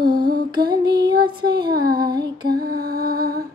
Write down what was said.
गलियों से आएगा।